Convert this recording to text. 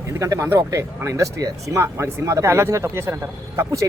ఎందుకంటే మనందరం ఒకటే, మన ఇండస్ట్రీ సినిమా, మనకి సినిమా. అంటే అల్లు అర్జున్ గారు తప్పు చేశారంటారా? తప్పు.